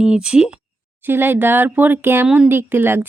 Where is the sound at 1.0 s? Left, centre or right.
Right.